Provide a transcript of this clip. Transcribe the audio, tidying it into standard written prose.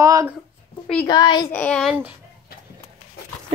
Vlog for you guys, and.